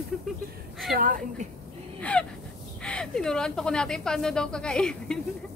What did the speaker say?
Siya, hindi. Tinuruan pa ko natin paano daw kakainin.